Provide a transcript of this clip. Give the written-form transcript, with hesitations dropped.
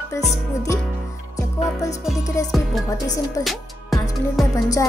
Apple smoothie. Choco apple smoothie की recipe बहुत ही simple है, 5 मिनट में बन जाए।